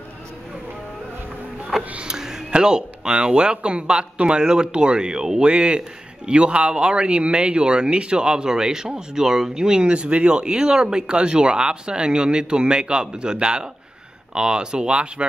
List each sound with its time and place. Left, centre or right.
1.8 s music: right
2.1 s speech: centre
5.5 s speech: right